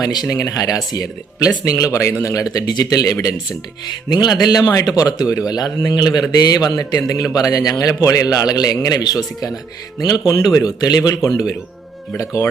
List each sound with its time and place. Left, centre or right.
0.0 s a man's voice: left
4.1 s a man's voice: left